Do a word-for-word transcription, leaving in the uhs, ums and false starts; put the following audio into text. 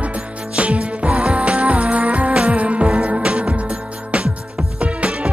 Cintamu.